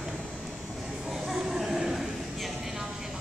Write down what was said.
Yeah, and I'll.